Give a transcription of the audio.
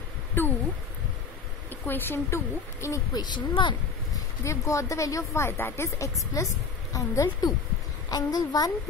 2, equation 2 in equation 1. We have got the value of y, that is x plus angle 2. Angle 1.